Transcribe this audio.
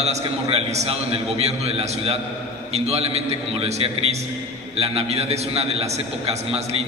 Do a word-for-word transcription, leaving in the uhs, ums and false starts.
Que hemos realizado en el gobierno de la ciudad, indudablemente, como lo decía Cris, la Navidad es una de las épocas más lindas.